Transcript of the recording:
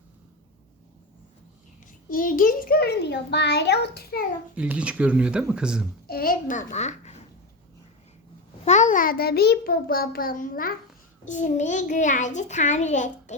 İlginç görünüyor. Bari oturalım. İlginç görünüyor değil mi kızım? Evet baba. Vallahi da bir bu babamla İzmir'i güzelce tamir ettik.